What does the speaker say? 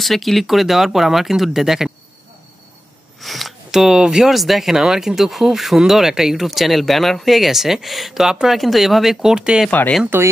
Click করে দেওয়ার পর আমার কিন্তু দেখেন, তো ভিউয়ার্স দেখেন আমার কিন্তু খুব সুন্দর একটা YouTube channel banner হয়ে গেছে। তো আপনারা কিন্তু এভাবে করতে পারেন। তো।